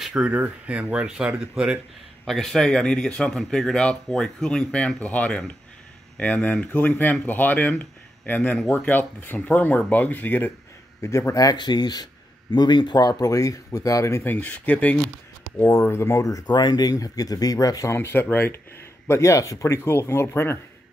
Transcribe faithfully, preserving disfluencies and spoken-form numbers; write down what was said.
Extruder and where I decided to put it. Like I say, I need to get something figured out for a cooling fan for the hot end. And then cooling fan for the hot end, and then work out some firmware bugs to get it, the different axes moving properly without anything skipping or the motors grinding. Have to get the V reps on them set right. But yeah, it's a pretty cool looking little printer.